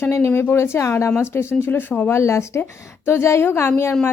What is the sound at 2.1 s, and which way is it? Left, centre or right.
A woman's voice, left.